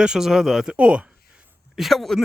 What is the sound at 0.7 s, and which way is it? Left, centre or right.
Speech, right.